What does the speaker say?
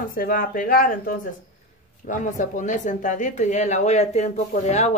Se va a pegar, entonces vamos a poner sentadito y ya la olla tiene un poco de agua.